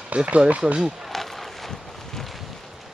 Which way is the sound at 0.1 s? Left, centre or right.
Right.